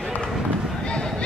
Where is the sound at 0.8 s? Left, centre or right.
Left.